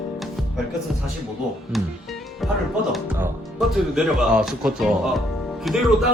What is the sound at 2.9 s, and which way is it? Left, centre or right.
Speech, centre.